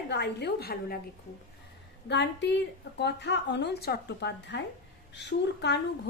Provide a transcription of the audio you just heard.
গাইলেও ভালো লাগে খুব। গানটির কথা অনল চট্টোপাধ্যায়, সুর কানু।